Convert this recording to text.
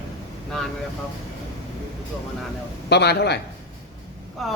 นานแล้วครับตัวมานานแล้ว ประมาณเท่าไหร่ ก็